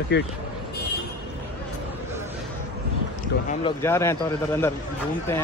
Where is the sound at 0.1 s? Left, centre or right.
Left.